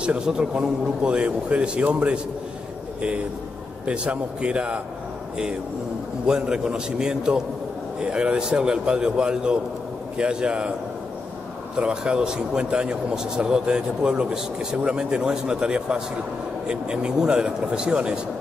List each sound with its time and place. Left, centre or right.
0.0 s a man's voice: centre
3.8 s a man's voice: right
6.2 s a man's voice: centre
11.8 s speech: centre